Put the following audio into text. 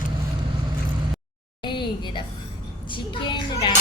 এই যে দেখো চিকেন।